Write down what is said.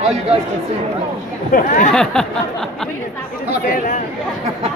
Now you guys can see, right? Okay.